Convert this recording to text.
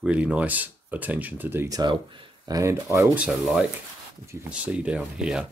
Really nice attention to detail. And I also like, if you can see down here,